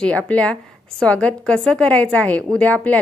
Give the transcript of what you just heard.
आपल्या स्वागत कसं करायचं आहे. उद्या आपल्याला.